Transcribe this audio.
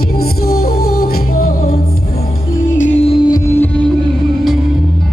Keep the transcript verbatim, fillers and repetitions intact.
思靠自己。